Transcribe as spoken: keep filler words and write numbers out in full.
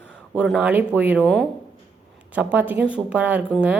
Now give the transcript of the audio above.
ஒரு நாளே போயிடும். சப்பாத்திக்கும் சூப்பராக இருக்குங்க.